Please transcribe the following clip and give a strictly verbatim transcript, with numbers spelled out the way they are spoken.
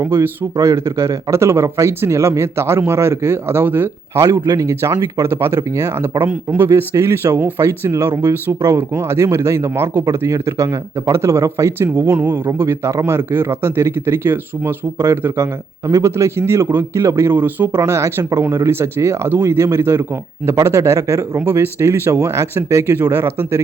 ரொம்பவே சூப்பராக எடுத்திருக்காரு. படத்தில் வர ஃபைட் சீன் எல்லாமே தாறுமாறா இருக்கு. அதாவது ஹாலிவுட்ல நீங்க ஜான்விக் படத்தை பார்த்திருப்பீங்க. அந்த படம் ரொம்பவே ஸ்டைலிஷாகவும் ஃபைட் சீன்லாம் ரொம்பவே சூப்பராகவும் இருக்கும். அதே மாதிரி தான் இந்த மார்க்கோ படத்தையும் எடுத்திருக்காங்க. இந்த படத்தில் வர ஃபைட் சீன் ஒவ்வொன்றும் ரொம்பவே தரமா இருக்கு. ரத்தம் தெறிக்க தெறிக்க சும்மா சூப்பராக எடுத்திருக்காங்க. சமீபத்தில் ஹிந்தியில கூட கில் அப்படிங்கிற ஒரு சூப்பரான ஆக்ஷன் படம் ஒன்று ரிலீஸ் ஆச்சு. அதுவும் இதே மாதிரி தான் இருக்கும். இந்த படத்தை டைரக்டர் ரொம்பவே ஸ்டைலிஷாகவும் ஆக்ஷன் பேக்கேஜோட ரத்தம் தெறிக்க.